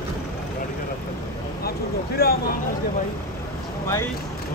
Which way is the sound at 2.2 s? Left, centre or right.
Left.